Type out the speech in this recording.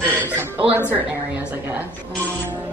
Well, in certain areas, I guess.